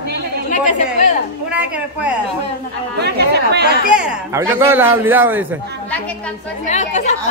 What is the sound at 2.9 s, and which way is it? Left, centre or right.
Speech, right.